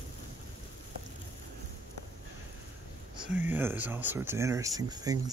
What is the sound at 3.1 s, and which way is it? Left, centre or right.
Speech, centre.